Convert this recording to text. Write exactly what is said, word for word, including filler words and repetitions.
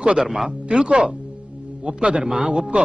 ಧರ್ಮ, ತಿಳ್ಕೋ. ಒಪ್ಕೋ ಧರ್ಮ, ಒಪ್ಕೋ.